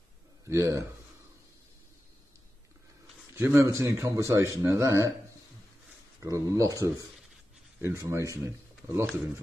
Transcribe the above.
Yeah. Jim Emerton in conversation. Now that got a lot of information in. A lot of information.